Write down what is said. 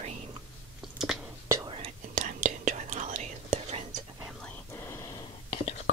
Train tour in time to enjoy the holidays with their friends and family, and of